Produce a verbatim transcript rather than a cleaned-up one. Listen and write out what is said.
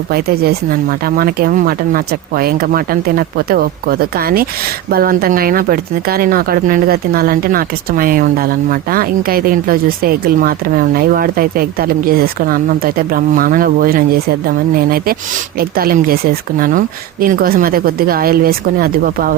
అయితే చేసిందనమాట. మనకేమో మటన్ నచ్చకపోయా, ఇంకా మటన్ తినకపోతే ఒప్పుకోదు, కానీ బలవంతంగా అయినా పెడుతుంది. కానీ నా కడుపు నిండుగా తినాలంటే నాకు ఇష్టమై ఉండాలన్నమాట. ఇంకా అయితే ఇంట్లో చూస్తే ఎగ్గులు మాత్రమే ఉన్నాయి. వాడితో అయితే ఎగ్ తాలింపు చేసేసుకుని అన్నంతో అయితే బ్రహ్మాండంగా భోజనం చేసేద్దామని నేనైతే ఎగ్ తాలింపు చేసేసుకున్నాను. దీనికోసం అయితే కొద్దిగా ఆయిల్ వేసుకుని అదిపప్పు.